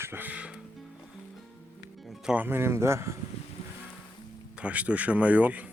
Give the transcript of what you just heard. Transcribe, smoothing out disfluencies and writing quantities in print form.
Benim tahminim de taş döşeme yol.